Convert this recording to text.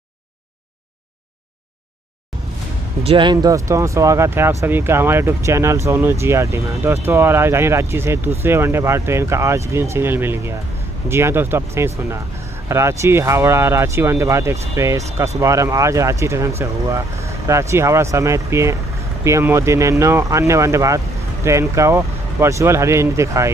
जय हिंद दोस्तों, स्वागत है आप सभी का हमारे YouTube channel Sonu GRD में। दोस्तों, और राजधानी रांची से दूसरे वंदे भारत ट्रेन का आज ग्रीन सिग्नल मिल गया। जी हाँ दोस्तों, आप सही सुना, रांची हावड़ा रांची वंदे भारत एक्सप्रेस का शुभारंभ आज रांची स्टेशन से हुआ। रांची हावड़ा समेत पीएम मोदी ने 9 अन्य वंदे भारत ट्रेन का वर्चुअल हरी झंडी दिखाई।